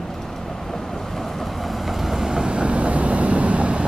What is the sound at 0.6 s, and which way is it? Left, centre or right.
Vehicle, centre.